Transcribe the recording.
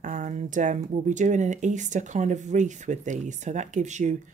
And we'll be doing an Easter kind of wreath with these. So that gives you